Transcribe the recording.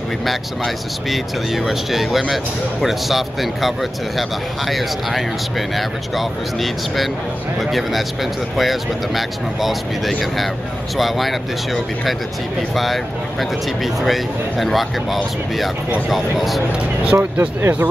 We maximize the speed to the USGA limit, put a soft thin cover to have the highest iron spin. Average golfers need spin. We're giving that spin to the players with the maximum ball speed they can have. So our lineup this year will be Penta TP5, Penta TP3, and Rocket balls will be our core golf balls. So is the